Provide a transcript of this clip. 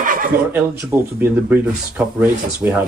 You are eligible to be in the Breeders' Cup races. We have.